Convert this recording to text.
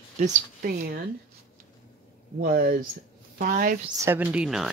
This fan was $5.79.